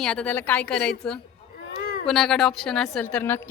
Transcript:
आता त्याला काय करायचं? कुणाकडे ऑप्शन असेल तर नक्की.